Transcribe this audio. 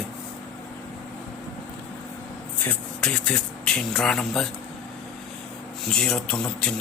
50 15 draw number 094.